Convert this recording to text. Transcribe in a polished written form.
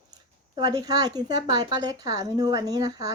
สวัสดีค่ะ กินแซ่บ by ป้าเล็กค่ะ เมนูวันนี้นะคะ